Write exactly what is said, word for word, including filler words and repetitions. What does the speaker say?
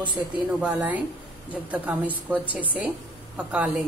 दो से तीन उबाल आए जब तक हम इसको अच्छे से पका लेंगे।